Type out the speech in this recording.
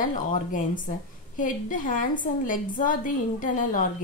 Organs. Head, hands and legs are the internal organs.